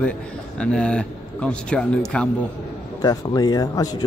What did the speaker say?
It and concentrate on Luke Campbell. Definitely, yeah. As you just